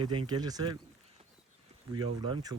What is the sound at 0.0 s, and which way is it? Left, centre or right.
Speech, centre.